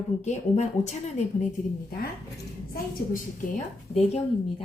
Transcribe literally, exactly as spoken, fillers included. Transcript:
여러분께 오만 오천 원에 보내드립니다. 사이즈 보실게요. 내경입니다.